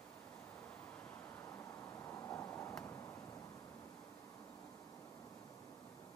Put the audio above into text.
(no speech)